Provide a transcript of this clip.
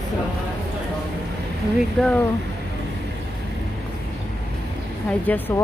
So, here we go. I just